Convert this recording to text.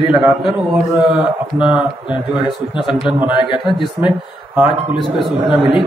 लगाकर और अपना जो है सूचना संकलन बनाया गया था, जिसमें आज पुलिस को सूचना मिली।